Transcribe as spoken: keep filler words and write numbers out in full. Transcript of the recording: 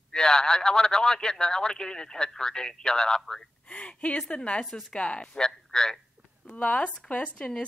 Yeah, I, I want to. I want to get in. I want to get in his head for a day and see how that operates. He is the nicest guy. Yes, he's great. Last question is.